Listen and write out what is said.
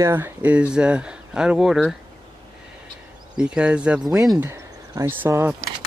Is out of order because of wind. I saw.